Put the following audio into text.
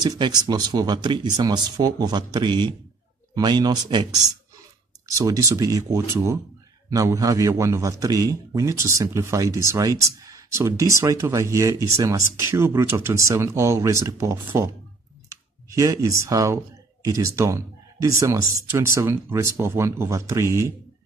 X plus 4 over 3 is same as 4 over 3 minus x. So this will be equal to, now we have here 1 over 3. We need to simplify this, right? So this right over here is same as cube root of 27 all raised to the power of 4. Here is how it is done. This is same as 27 raised to the power of 1 over 3.